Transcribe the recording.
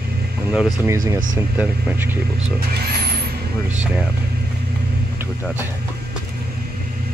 You'll notice I'm using a synthetic winch cable, so if it were to snap, it would not.